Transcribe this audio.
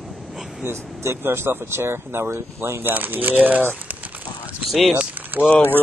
We just digged ourselves a chair, and now we're laying down eating Yeah. chips. See, well,